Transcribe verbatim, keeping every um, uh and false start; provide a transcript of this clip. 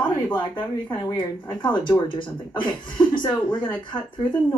Be black. That would be kind of weird. I'd call it George or something. Okay, so we're gonna cut through the